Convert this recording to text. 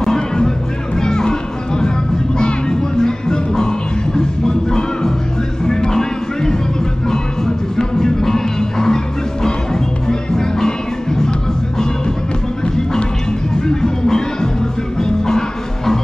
Parenthood, there I stood by the time she was 21, had another one. This one's a girl. Let's name her Mary. For the rest of first, but you don't give a damn. Irresponsible, play not thinking. Papa said chill, but the brother keep thinking. Really won't hear over zero to nine.